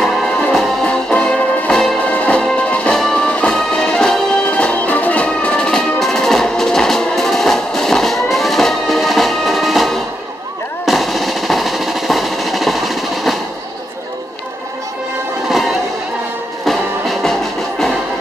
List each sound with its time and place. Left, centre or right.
0.0 s music: centre
2.0 s music: centre
10.9 s drum roll: centre
16.6 s music: centre